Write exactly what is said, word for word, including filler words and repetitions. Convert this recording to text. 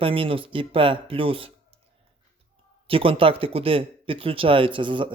P- і P плюс, ті контакти, куди підключаються.